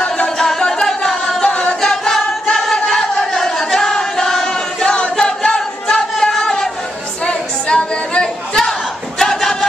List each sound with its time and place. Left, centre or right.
0.4 s a sound: centre
1.5 s a capella: left
1.8 s a capella: centre
9.2 s battle cry: centre